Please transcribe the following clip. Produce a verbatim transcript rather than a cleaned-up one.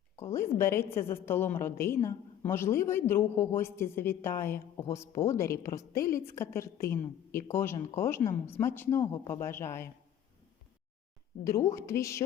Коли збереться за столом родина, можливо, й друг у гості завітає, господарі простелять скатертину, і кожен кожному смачного побажає. Друг твій, що